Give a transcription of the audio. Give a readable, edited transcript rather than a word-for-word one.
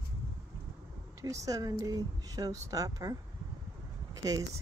270 Showstopper KZ.